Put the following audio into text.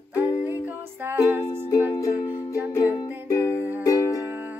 Tal y como estás, no hace falta cambiarte nada.